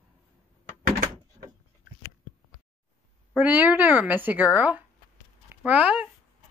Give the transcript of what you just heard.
What are you doing, Missy girl? What?